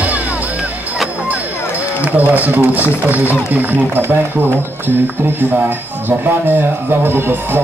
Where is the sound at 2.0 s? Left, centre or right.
Right.